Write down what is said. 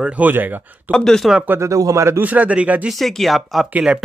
हो जाएगा। तो अब दोस्तों मैं आपको बताता हूँ हमारा दूसरा तरीका जिससे कि आप आपके लैपटॉप।